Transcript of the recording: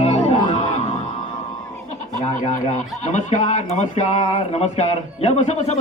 या या या. नमस्कार नमस्कार नमस्कार. या, बसा बसा.